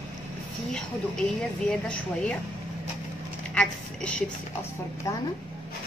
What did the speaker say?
في حدوقيه زيادة شوية عكس الشيبسي الأصفر بتاعنا.